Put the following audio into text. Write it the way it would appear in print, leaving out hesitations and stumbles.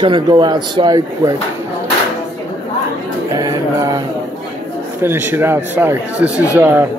Gonna go outside quick and finish it outside. This is